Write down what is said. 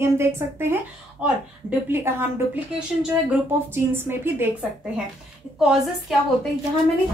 हम देख सकते हैं और हम डुप्लीकेशन जो है group of jeans में भी देख सकते हैं। कॉजेस क्या होते हैं, यहाँ मैंने